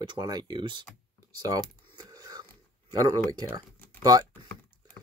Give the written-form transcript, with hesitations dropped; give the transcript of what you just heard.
which one I use. So, I don't really care. But